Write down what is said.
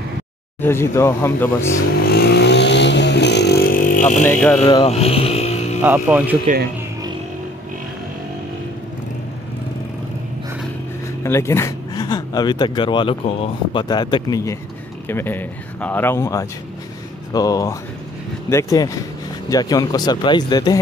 जी तो हम तो बस अपने घर आप पहुंच चुके हैं, लेकिन अभी तक घर वालों को बताया तक नहीं है कि मैं आ रहा हूँ आज। तो देखते हैं, जाके उनको सरप्राइज़ देते हैं।